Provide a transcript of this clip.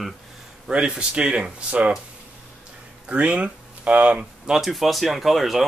Ready for skating. So green, not too fussy on colors. I